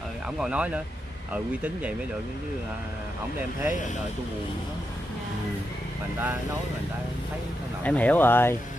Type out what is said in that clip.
Ổng còn nói nữa, uy tín vậy mới được chứ ổng đem thế rồi tôi buồn đó. Mà người ta nói mà người ta thấy không. Em hiểu rồi.